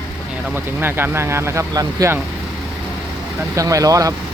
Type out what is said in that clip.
เนี่ยเรามาถึงหน้าการหน้างานแล้วครับรันเครื่อง ไว้ล้อแล้วครับ